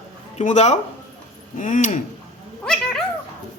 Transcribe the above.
চুমু দাও। হুম।